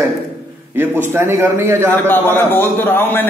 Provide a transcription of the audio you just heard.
ये पुश्तैनी घर नहीं है जहाँ पे पापा मैं बोल तो रहा हूँ, मैं।